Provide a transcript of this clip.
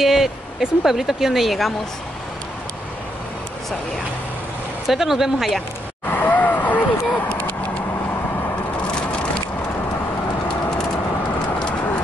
Es un pueblito aquí donde llegamos. So, yeah. So, ahorita nos vemos allá. I already did.